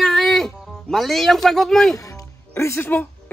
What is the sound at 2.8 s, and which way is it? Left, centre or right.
Speech, left.